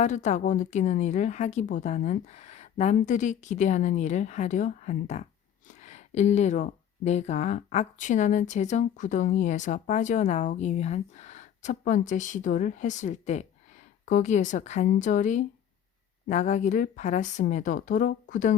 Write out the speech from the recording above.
올바르다고 느끼는 일을 하기보다는 남들이 기대하는 일을 하려 한다. 일례로 내가 악취나는 재정 구덩이에서 빠져나오기 위한 첫 번째 시도를 했을 때 거기에서 간절히 나가기를 바랐음에도 도로.